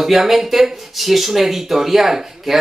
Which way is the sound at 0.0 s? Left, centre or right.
Centre.